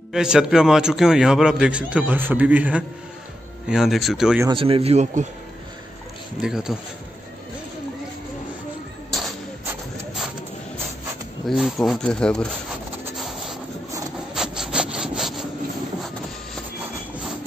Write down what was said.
इस छत पे हम आ चुके हैं और यहाँ पर आप देख सकते हो बर्फ़ अभी भी है, यहाँ देख सकते हो। और यहाँ से मैं व्यू आपको दिखाता हूँ। वही पाँव पे है बर्फ।